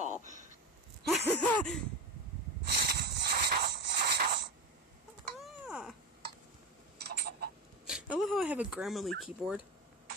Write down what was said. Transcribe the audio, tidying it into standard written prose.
I love how I have a Grammarly keyboard.